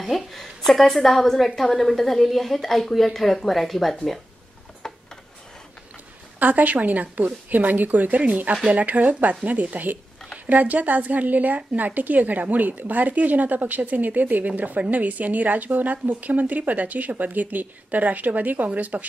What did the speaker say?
आहे. सकाळचे 10 वाजून 58 मिनिटं झालेली आहेत. ऐकूया ठळक मराठी बातम्या. आकाशवाणी नागपूर, हेमांगी कुलकर्णी आपल्याला ठळक बातम्या देत आहे. राज्यात आज घडलेल्या नाटकीय घडामोडीत भारतीय जनता पक्षाचे नेते देवेंद्र फडणवीस यांनी राजभवनात मुख्यमंत्री पदाची शपथ घेतली, तर राष्ट्रवादी काँग्रेस पक्ष.